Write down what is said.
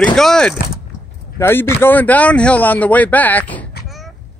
Pretty good. Now you'll be going downhill on the way back.